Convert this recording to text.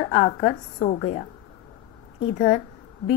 आकर सो गया। इधर।